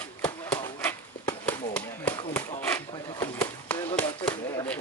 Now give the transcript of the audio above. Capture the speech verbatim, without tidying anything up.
Mồm nha.